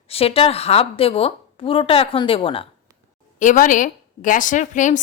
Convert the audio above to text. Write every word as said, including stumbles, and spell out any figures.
সেটার হাফ দেব, পুরোটা এখন দেব না। এবারে গ্যাসের ফ্লেম।